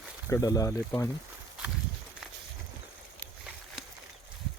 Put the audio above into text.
कडाला आले पाणी.